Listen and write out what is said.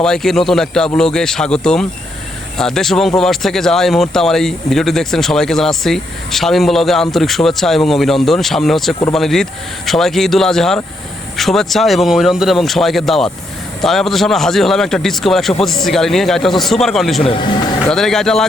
সবাইকে নতুন একটা ব্লগে স্বাগতম। দেশ এবং প্রবাস থেকে যারা এই মুহূর্তে আমার এই ভিডিওটি দেখছেন সবাইকে জানাচ্ছি শামীম ব্লগের আন্তরিক শুভেচ্ছা এবং অভিনন্দন। সামনে হচ্ছে কোরবানির ঈদ, সবাইকে ঈদুল আজহার শুভেচ্ছা এবং অভিনন্দন এবং সবাইকে দাওয়াত। তো আমি আপনাদের সামনে হাজির হলাম একটা ডিসকভার 125 গাড়ি নিয়ে। গাড়িটা হচ্ছে সুপার কন্ডিশনের। যাদের এই গাড়িটা।